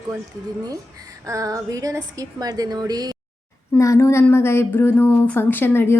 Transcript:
ಅಂತಿದ್ದೀನಿ. ವಿಡಿಯೋನ ಸ್ಕಿಪ್ ಮಾಡಿದೆ ನೋಡಿ. ನಾನು ನನ್ನ ಮಗ ಇಬ್ಬರೂ ಫಂಕ್ಷನ್ ನಡೆಯೋ.